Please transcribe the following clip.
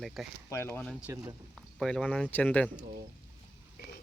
काय? पैलवान आणि चंदन. पैलवान आणि चंदन. हो.